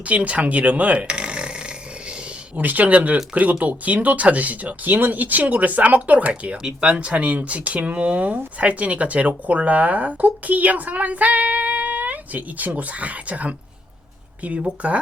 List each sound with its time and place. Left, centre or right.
0.0 s speech: right
2.6 s speech: right